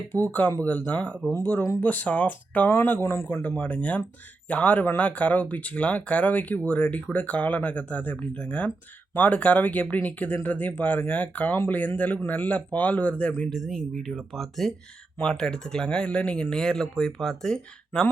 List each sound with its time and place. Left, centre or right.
0.1 s speech: left
13.5 s speech: centre